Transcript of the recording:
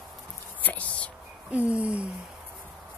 Fish.